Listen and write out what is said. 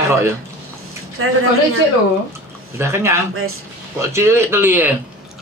Kok ya? Saya sudah kenyang. Loh. Sudah kenyang? Wes. Kok cilik teli ya?